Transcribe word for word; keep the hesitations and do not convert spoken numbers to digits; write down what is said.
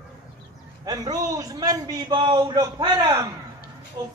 امروز من بی بال و پرم.